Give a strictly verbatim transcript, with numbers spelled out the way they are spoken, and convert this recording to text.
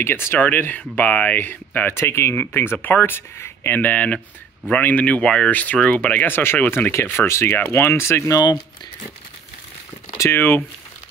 Get started by uh, taking things apart and then running the new wires through, but I guess I'll show you what's in the kit first. So you got one signal, two,